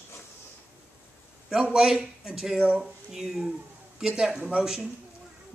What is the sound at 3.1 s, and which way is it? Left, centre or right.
Speech, centre.